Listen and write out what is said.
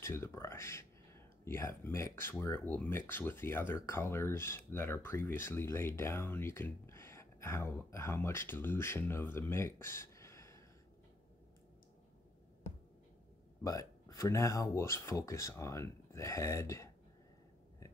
To the brush. You have mix, where it will mix with the other colors that are previously laid down. You can how much dilution of the mix. But for now, we'll focus on the head.